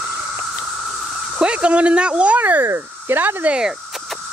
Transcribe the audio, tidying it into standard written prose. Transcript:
Quit going in that water. Get out of there.